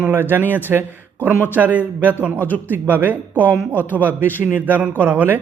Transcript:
জানিয়েছে, কর্মচারীর বেতন অযৌক্তিকভাবে কম অথবা বেশি নির্ধারণ করা হলে।